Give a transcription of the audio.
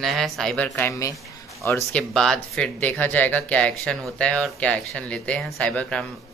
है cyber crime में, और उसके बाद फिर देखा जाएगा क्या एक्शन होता है और क्या एक्शन लेते हैं साइबर क्राइम।